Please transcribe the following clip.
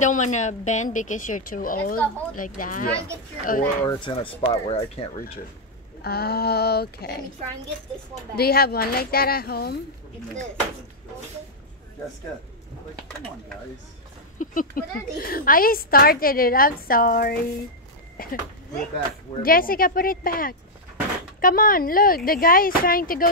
Don't want to bend because you're too old, like that. Yeah. Or it's in a spot where I can't reach it. Oh, okay. Let me try and get this one back. Do you have one like that at home? Get this. Jessica, like, come on, guys. What are these? I started it. I'm sorry. Put it back. Jessica, put it back. Come on, look. The guy is trying to go.